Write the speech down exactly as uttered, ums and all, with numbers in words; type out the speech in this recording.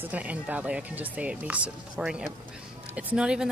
It's gonna end badly, I can just see it, me pouring. It's not even